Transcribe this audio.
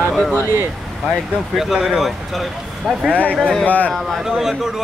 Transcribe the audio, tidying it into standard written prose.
अभी बोलिए। भाई एकदम फिट लग रहे हो। भाई फिट लग रहे हो। एक नंबर।